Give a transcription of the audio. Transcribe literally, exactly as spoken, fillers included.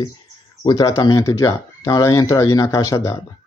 o tratamento de água. Então ela entra aí na caixa d'água.